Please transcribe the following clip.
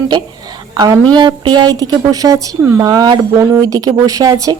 আমি আর প্রিয়া এইদিকে বসে আছি, মা আর বোন ওইদিকে বসে আছে।